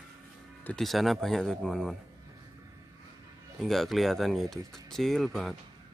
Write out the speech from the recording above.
Itu di sana banyak tuh teman-teman. Ini nggak kelihatan ya, itu kecil banget.